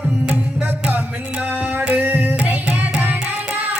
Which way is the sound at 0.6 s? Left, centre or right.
Right.